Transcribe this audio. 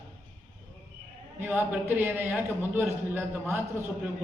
ನೀವು ಆ ಪ್ರಕ್ರಿಯೆಯನ್ನು ಯಾಕೆ ಮುಂದುವರಿಸಲಿಲ್ಲ ಅಂತ ಮಾತ್ರ ಸುಪ್ರೀಂ.